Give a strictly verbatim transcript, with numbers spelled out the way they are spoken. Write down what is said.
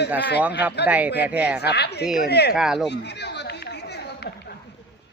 กับสองครับได้แท้ๆครับทีมค่าล่ม